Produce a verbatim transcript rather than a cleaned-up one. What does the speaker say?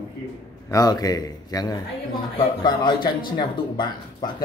OK អញ្ចឹងហើយ គាត់គាត់ឲ្យចាញ់ឈ្នះបន្ទុកពិបាកបាក់។